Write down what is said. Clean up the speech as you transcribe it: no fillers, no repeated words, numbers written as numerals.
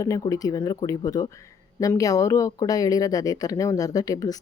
ಕುಡಿತೀವಿ ಅಂದರೆ ಕುಡಿಬೋದು. ನಮಗೆ ಅವರು ಕೂಡ ಹೇಳಿರೋದು ಅದೇ ಥರನೇ ಒಂದು ಅರ್ಧ ಟೇಬಲ್.